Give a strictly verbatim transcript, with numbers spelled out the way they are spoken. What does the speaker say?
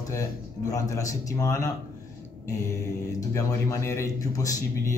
Durante la settimana e dobbiamo rimanere il più possibile.